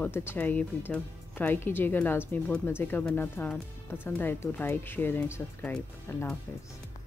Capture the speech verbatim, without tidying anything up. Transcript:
बहुत अच्छा है ये पिज़्ज़ा, ट्राई कीजिएगा लाजमी, बहुत मज़े का बना था। पसंद आए तो like, share and subscribe. अल्लाह हाफ़िज़।